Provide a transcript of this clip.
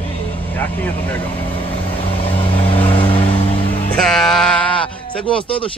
É a quinta, negão. Você gostou do